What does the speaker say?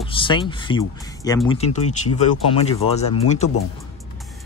Sem fio. E é muito intuitiva e o comando de voz é muito bom.